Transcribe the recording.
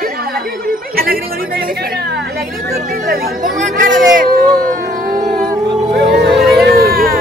A la Gregory Melody. A la Gregory Melody. Pongan cara de...